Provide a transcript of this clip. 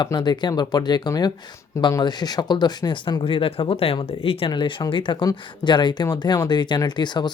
আপনাদেরকে আমরা পর্যায়ক্রমে বাংলাদেশের সকল দর্শনীয় স্থান ঘুরিয়ে দেখাবো, তাই আমাদের এই চ্যানেলের সঙ্গেই থাকুন। যারা ইতিমধ্যে আমাদের এই চ্যানেলটি